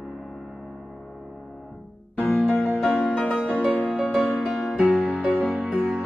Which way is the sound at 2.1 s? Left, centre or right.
Left.